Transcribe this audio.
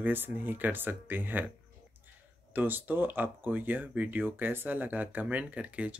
निवेश नहीं कर सकते हैं। दोस्तों, आपको यह वीडियो कैसा लगा कमेंट करके।